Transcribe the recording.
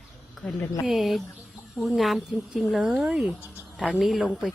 ค่อยเลื่อนไหลอุ้ยงามจริง ๆ เลย ทางนี้ลงไป